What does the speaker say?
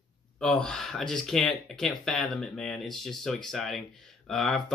Oh, I can't fathom it, man. It's just so exciting. I've